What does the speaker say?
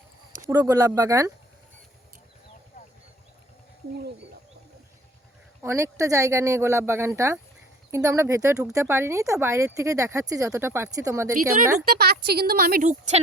পুরো গোলাপ বাগান, অনেকটা জায়গা নিয়ে গোলাপ বাগানটা, কিন্তু আমরা ভেতরে ঢুকতে পারিনি, তো বাইরের থেকে দেখাচ্ছি যতটা পারছি তোমাদেরকে। আমরা ভিতরে ঢুকতে পারছি কিন্তু মামি ঢুকছে।